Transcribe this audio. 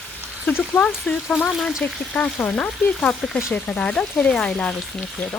Sucuklar suyu tamamen çektikten sonra bir tatlı kaşığı kadar da tereyağı ilavesini yapıyorum.